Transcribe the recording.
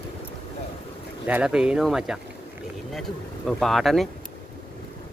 දැල පේනව මචං. පේන්නේ නැතුව. ඔව් පාටනේ.